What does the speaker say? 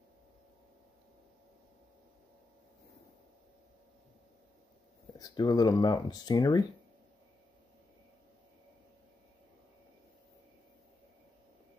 Let's do a little mountain scenery.